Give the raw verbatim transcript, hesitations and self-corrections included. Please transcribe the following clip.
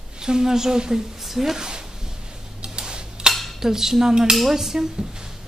Темно-желтый цвет, толщина ноль восемь.